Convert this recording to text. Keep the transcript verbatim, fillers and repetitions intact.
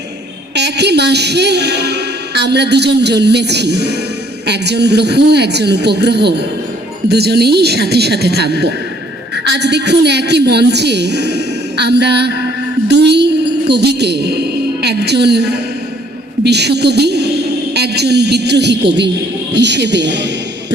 একই মাসে আমরা দুজন জন্মেছি, একজন গ্রহ একজন উপগ্রহ, দুজনেই সাথে সাথে থাকব। আজ দেখুন একই মঞ্চে আমরা দুই কবিকে, একজন বিশ্বকবি, একজন বিদ্রোহী কবি হিসেবে।